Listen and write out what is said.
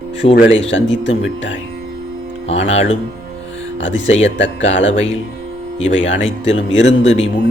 சூழலை சந்தித்தும் விட்டாய். ஆனாலும் அதிசயத்தக்க அளவையில் இவை அனைத்திலும் இருந்து நீ.